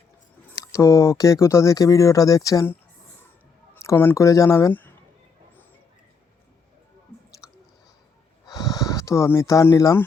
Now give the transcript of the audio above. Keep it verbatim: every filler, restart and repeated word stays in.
তো কে কোথা থেকে ভিডিওটা দেখছেন কমেন্ট করে জানাবেন। তো আমি তার নিলাম।